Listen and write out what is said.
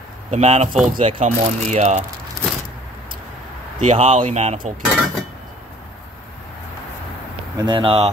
The manifolds that come on the Holley manifold kit. And then